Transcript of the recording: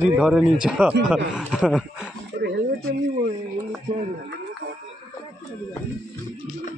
ধরে নিচ।